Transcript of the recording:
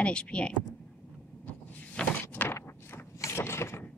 NHPA.